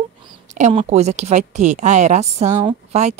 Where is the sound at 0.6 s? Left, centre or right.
Right.